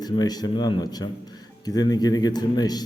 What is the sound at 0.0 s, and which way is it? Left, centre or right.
A man's voice, centre.